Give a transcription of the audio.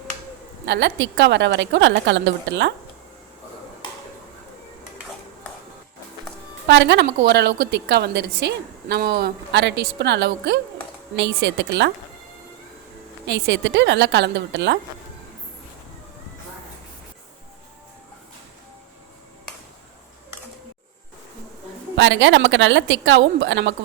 நல்லா திக்காக வர வரைக்கும் நல்லா கலந்து விட்டுடலாம். பாருங்கள், நமக்கு ஓரளவுக்கு திக்காக வந்துருச்சு. நம்ம அரை டீஸ்பூன் அளவுக்கு நெய் சேர்த்துக்கலாம். நெய் சேர்த்துட்டு நல்லா கலந்து விட்டுடலாம். பாருங்கள், நமக்கு நல்லா திக்காகவும் நமக்கு.